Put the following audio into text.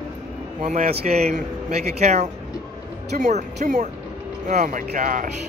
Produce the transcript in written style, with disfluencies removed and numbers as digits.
One last game. Make it count. Two more. Two more. Oh my gosh.